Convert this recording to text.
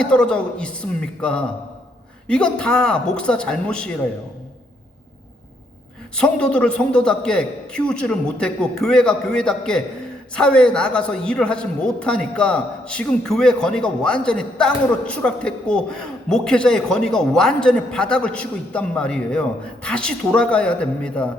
떨어져 있습니까? 이건 다 목사 잘못이래요. 성도들을 성도답게 키우지를 못했고 교회가 교회답게 사회에 나가서 일을 하지 못하니까 지금 교회 권위가 완전히 땅으로 추락했고 목회자의 권위가 완전히 바닥을 치고 있단 말이에요. 다시 돌아가야 됩니다.